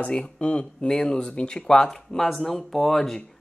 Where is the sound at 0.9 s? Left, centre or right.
Centre.